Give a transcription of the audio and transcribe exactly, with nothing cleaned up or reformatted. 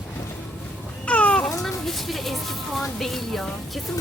Soğanların hiçbiri eski soğan değil ya. Kesin.